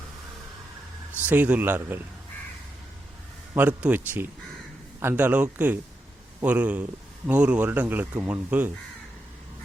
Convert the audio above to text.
செய்துள்ளார்கள். மருத்துவச்சி அந்த அளவுக்கு ஒரு 100 வருடங்களுக்கு முன்பு.